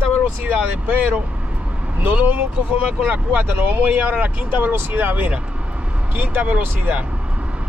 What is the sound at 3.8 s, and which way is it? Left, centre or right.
Speech, right.